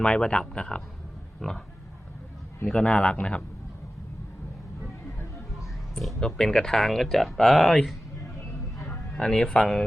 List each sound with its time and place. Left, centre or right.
0.0 s speech: centre
2.8 s a man's voice: left
6.1 s speech: centre
9.1 s speech: centre